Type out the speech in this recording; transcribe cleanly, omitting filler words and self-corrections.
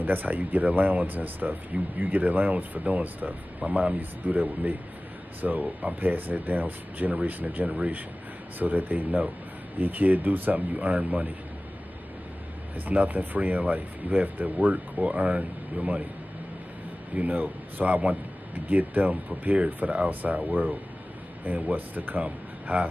That's how you get allowance and stuff. You get allowance for doing stuff. My mom used to do that with me. So I'm passing it down from generation to generation so that they know. Your kid do something, you earn money. It's nothing free in life. You have to work or earn your money. You know, so I want to get them prepared for the outside world and what's to come. How